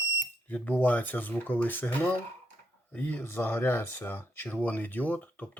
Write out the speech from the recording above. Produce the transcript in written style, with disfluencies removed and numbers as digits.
Відбувається звуковий сигнал і загоряється червоний діод, тобто.